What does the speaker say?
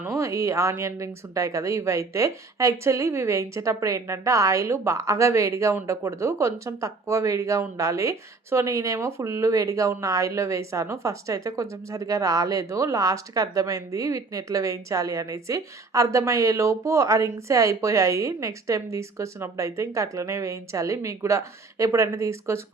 ఈ onion rings ఉంటాయి కదా! ఇవైతే. యాక్చువల్లీ ఇవి వేయించేటప్పుడు ఏంటంటే ఆయిల్ బాగా వేడిగా ఉండకూడదు. కొంచెం తక్కువ వేడిగా ఉండాలి. సో, నేనేమో ఫుల్ వేడిగా ఉన్న ఆయిల్లో వేసాను. ఫస్ట్ అయితే కొంచెం సరిగ్గా రాలేదు. లాస్ట్కి అర్థమైంది వీటిని ఎట్లా వేయించాలి అనేసి. అర్థమయ్యేలోపు ఆ రింగ్సే అయిపోయాయి. నెక్స్ట్ టైం తీసుకొచ్చినప్పుడు అయితే ఇంకా అట్లనే వేయించాలి. మీకు కూడా ఎప్పుడైనా తీసుకొచ్చు.